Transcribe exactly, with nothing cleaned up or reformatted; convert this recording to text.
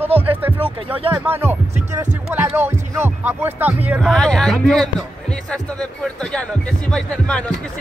Todo este flow que yo ya emano. Si quieres igualalo y si no, apuesta a mi hermano. Ah, ya entiendo. Venís a esto de Puertollano, que si vais de hermanos, que si